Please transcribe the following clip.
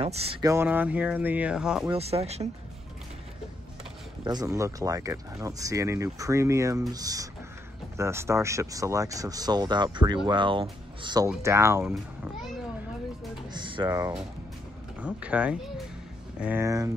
Else going on here in the Hot Wheels section? Doesn't look like it. I don't see any new premiums. The Starship Selects have sold out pretty well. Sold down. So, okay. And